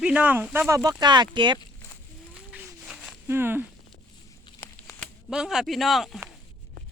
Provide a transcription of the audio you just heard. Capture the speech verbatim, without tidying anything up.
พี่น้อง แต่ว่าบ่กล้าเก็บ อืม เบิ่งค่ะพี่น้อง